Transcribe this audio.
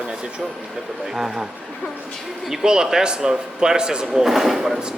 Поняття чого, не питайте. Ага. Нікола Тесла вперся з голубом перед.